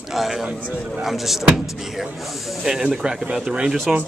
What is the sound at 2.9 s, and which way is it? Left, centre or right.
Speech, right.